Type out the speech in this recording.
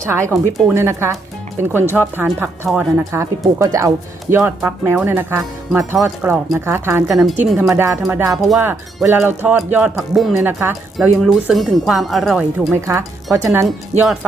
ชายของพี่ปูเนี่ยนะคะ เป็นคนชอบทานผักทอดนะคะ พี่ปูก็จะเอายอดฟักแม้วเนี่ยนะคะ มาทอดกรอบนะคะ ทานกับน้ำจิ้มธรรมดาธรรมดาเพราะว่าเวลาเราทอดยอดผักบุ้งเนี่ยนะคะ เรายังรู้ซึ้งถึงความอร่อยถูกไหมคะ เพราะฉะนั้นยอดฟัก